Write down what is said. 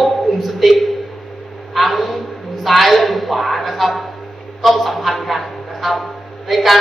ควบคุม stick ทั้งมือซ้ายและมือขวานะครับ ต้องสัมพันธ์กันนะครับ ในการ